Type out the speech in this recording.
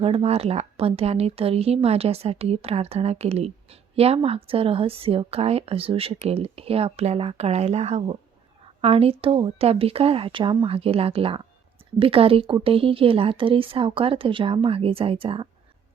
दगड मारला, पण त्याने तरीही माझ्यासाठी प्रार्थना केली. या मागचं रहस्य काय असू शकेल हे आपल्याला कळायला हवं. आणि तो त्या भिकाऱ्याच्या मागे लागला. भिकारी कुठेही गेला तरी सावकार त्याच्या मागे जायचा.